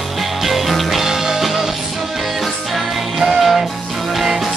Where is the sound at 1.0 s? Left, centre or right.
Centre.